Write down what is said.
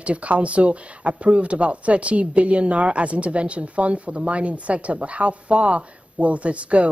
Council approved about 30 billion naira as intervention fund for the mining sector. But how far will this go?